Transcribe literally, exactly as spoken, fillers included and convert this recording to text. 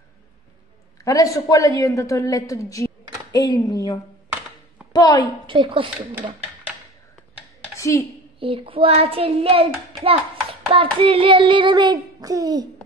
Adesso quello è diventato il letto di G e il mio. Poi, Cioè qua sopra. Sì. E qua c'è la parte degli allenamenti.